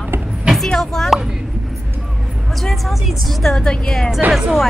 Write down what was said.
See you. 我觉得超级值得的耶！真的做完。